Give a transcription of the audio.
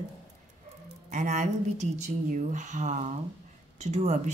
And I will be teaching you how to do Abhishek.